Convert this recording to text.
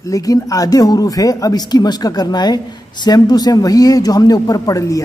लेकिन आधे हुरूफ है। अब इसकी मश्क करना है, same to same वही है जो हमने ऊपर पढ़ लिया।